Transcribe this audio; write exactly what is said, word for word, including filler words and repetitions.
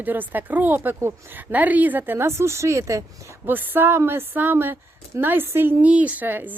Росте кропику, нарізати, насушити, бо саме-саме найсильніше.